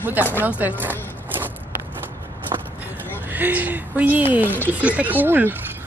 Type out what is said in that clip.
Voltea, 1, 2, 3. Oye, sí está cool.